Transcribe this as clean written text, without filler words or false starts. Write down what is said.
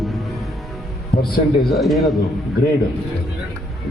Percentage ಏನದು grade.